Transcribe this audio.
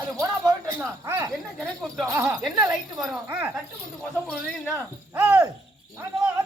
அது போனா போயிட்டு என்ன ஜன கூட்டம், என்ன லைட் வரும், தட்டு முட்டு கொச போடுறீங்கன்னா. ஏய், நாங்களாம்.